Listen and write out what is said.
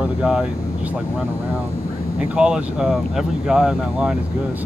The guy and just like run around. In college, every guy on that line is good.